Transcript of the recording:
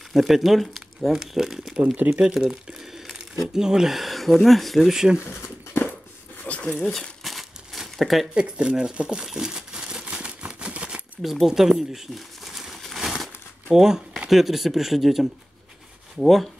На 5.0. Да, там 3.5, это 5.0. Ладно, следующее. Стоять. Такая экстренная распаковка сегодня. Без болтовни лишней. О, тетрисы пришли детям. О.